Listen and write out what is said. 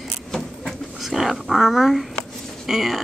It's gonna have armor and